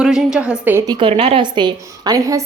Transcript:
गुरुजींच्या हस्ते ती करणार असते आणि ह्या.